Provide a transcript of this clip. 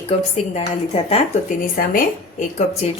Cup સિંગદાણા લીધા હતા, તો તેની સામે 1 કપ જેટલા.